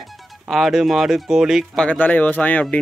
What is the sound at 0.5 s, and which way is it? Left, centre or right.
Speech, centre.